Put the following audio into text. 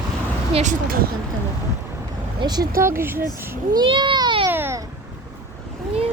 Ja się tak źle. Nie! Nie.